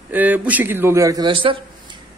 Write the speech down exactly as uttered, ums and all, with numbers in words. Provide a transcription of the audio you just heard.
E, bu şekilde oluyor arkadaşlar.